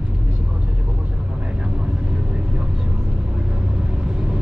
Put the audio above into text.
進行中事故防止のため、ジャンプは避けるブレーキを使用する場合がございます。